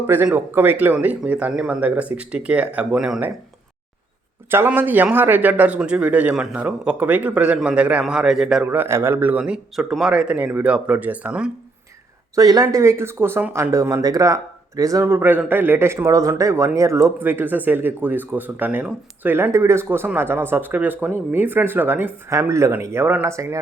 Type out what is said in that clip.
Present ఒక్క వెహికలే ఉంది, మిగతా అన్ని మన దగ్గర 60K అబోనే ఉన్నాయి. చాలామంది యమహా రేజెడ్ఆర్స్ గురించి వీడియో చేయమంటున్నారు. ఒక వెహికల్ ప్రజెంట్ మన దగ్గర యమహా రేజెడ్ఆర్ కూడా అవైలబుల్గా ఉంది. సో టుమారో అయితే నేను వీడియో అప్లోడ్ చేస్తాను. సో ఇలాంటి వెహికల్స్ కోసం అండ్ మన దగ్గర రీజనబుల్ ప్రైస్ ఉంటాయి, లేటెస్ట్ మోడల్స్ ఉంటాయి, 1 ఇయర్ లోపు వెహికల్స్ సేల్కి ఎక్కువ తీసుకొస్తుంటాను నేను. సో ఇలాంటి వీడియోస్ కోసం నా ఛానల్ సబ్స్క్రైబ్ చేసుకొని మీ ఫ్రెండ్స్లో కానీ ఫ్యామిలీలో కానీ ఎవరన్నా సెకండ్ హ్యాండ్.